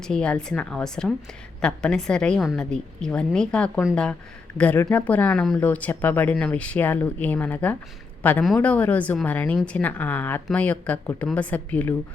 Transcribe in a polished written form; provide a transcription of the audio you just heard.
చేయాల్సిన అవసరం తప్పనిసరై ఉన్నది. ఇవన్నీ కాకుండా గరుడ పురాణంలో చెప్పబడిన విషయాలు ఏమనగా, 13వ రోజు మరణించిన ఆ ఆత్మ యొక్క కుటుంబ సభ్యులు.